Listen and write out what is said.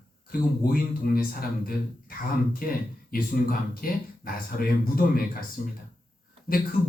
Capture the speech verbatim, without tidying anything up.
그리고 모인 동네 사람들 다 함께 예수님과 함께 나사로의 무덤에 갔습니다. 근데 그